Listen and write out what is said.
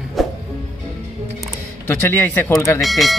तो चलिए इसे खोल कर देखते हैं।